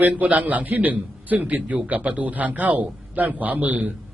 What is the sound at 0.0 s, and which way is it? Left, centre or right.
A man's voice, right.